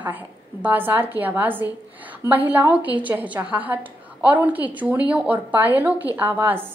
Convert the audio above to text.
है। बाजार की आवाजें, महिलाओं की चहचहाहट और उनकी चूड़ियों और पायलों की आवाज।